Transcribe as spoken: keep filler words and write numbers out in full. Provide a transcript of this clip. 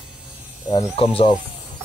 And it comes off.